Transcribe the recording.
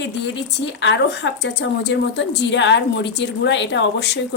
দিয়ে দিচ্ছি আরও হাফ চা চামচের মতন জিরা আর মরিচের গুঁড়া, এটা অবশ্যই।